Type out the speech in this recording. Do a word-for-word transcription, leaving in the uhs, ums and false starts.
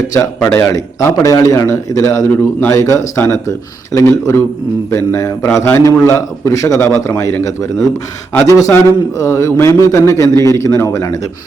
മികച്ച പടയാളി. ആ പടയാളിയാണ് ഇതിൽ അതിലൊരു നായക സ്ഥാനത്ത് അല്ലെങ്കിൽ ഒരു ഉം, പിന്നെ പ്രാധാന്യമുള്ള പുരുഷ കഥാപാത്രമായി രംഗത്ത് വരുന്നത്. ആദ്യവസാനം ഏഹ്, ഉമയമ്മയെ തന്നെ കേന്ദ്രീകരിക്കുന്ന നോവലാണിത്.